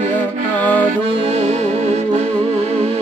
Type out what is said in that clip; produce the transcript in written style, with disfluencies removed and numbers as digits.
Kado.